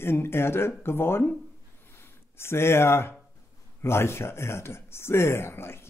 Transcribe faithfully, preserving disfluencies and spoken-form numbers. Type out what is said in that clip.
In Erde geworden. Sehr reiche Erde, sehr reich.